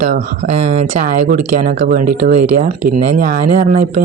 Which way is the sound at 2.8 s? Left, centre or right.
Right.